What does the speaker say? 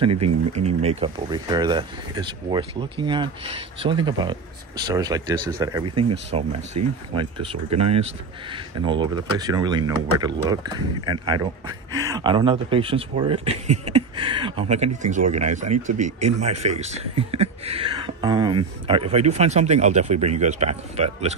Anything, any makeup over here that is worth looking at. So one thing about stores like this is that everything is so messy, like disorganized and all over the place. You don't really know where to look, and I don't have the patience for it. I'm like, I need things organized. I need to be in my face. All right, if I do find something, I'll definitely bring you guys back, but let's